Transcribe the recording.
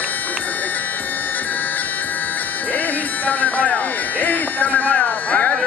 Ehitame maja, ehitame maja.